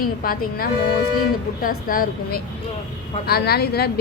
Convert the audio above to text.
நீங்கள் பார்த்தீங்கன்னா மோஸ்ட்லி இந்த புட்டாஸ் தான் இருக்குமே. அதனால் இதெல்லாம்.